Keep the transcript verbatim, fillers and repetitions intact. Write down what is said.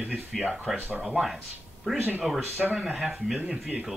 The Fiat Chrysler Alliance, producing over seven and a half million vehicles.